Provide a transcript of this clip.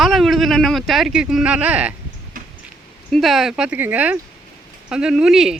பாலை விழுதுல நம்ம தயாரிக்கிறதுக்கு முன்னால் இந்த பார்த்துக்கோங்க, அந்த நுனி.